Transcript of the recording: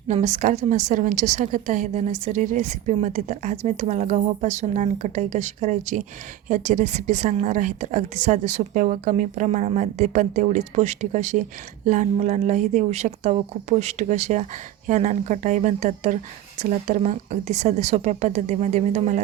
नमस्कार, तुम्हा सर्वांचे स्वागत आहे धनश्री रेसिपीमध्ये. तर आज मी तुम्हाला गव्हापासून नानकटाई कशी करायची याची रेसिपी सांगणार आहे. तर अगदी साध्या सोप्या व कमी प्रमाणामध्ये पण तेवढीच पौष्टिक अशी लहान मुलांनाही देऊ शकता व खूप पौष्टिक अशा ह्या नानकटाई बनतात. तर चला तर मग अगदी साध्या सोप्या पद्धतीमध्ये मी तुम्हाला.